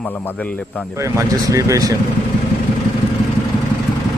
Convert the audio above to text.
మళ్ళీ మధ్యలో లేపుతా అని చెప్పి మంచి స్లీప్ వేసిండు.